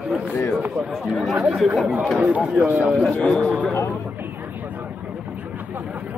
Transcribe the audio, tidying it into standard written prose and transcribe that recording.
C'est 15 francs pour servir.